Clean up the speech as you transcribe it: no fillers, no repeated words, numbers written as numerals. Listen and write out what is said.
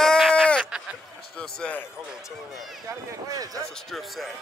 Strip sack. Hold on, turn around. That's a strip sack.